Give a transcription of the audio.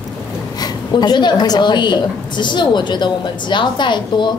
我觉得可以，只是我觉得我们只要再多。